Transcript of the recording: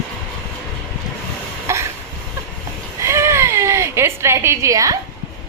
हे स्ट्रॅटेजी हा.